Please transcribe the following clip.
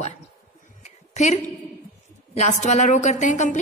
फिर लास्ट वाला रो करते हैं कंप्लीट।